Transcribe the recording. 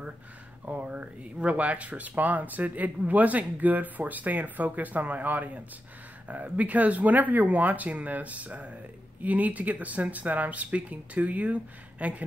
or relaxed response. It wasn't good for staying focused on my audience. Because whenever you're watching this, you need to get the sense that I'm speaking to you and